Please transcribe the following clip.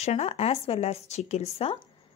As well as Chikitsa.